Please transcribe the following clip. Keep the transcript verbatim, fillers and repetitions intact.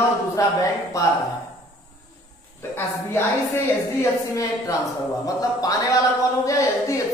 और दूसरा बैंक पा रहा है। तो एसबीआई से एचडीएफसी में एक ट्रांसफर हुआ, मतलब पाने वाला कौन हो गया? एचडीएफसी।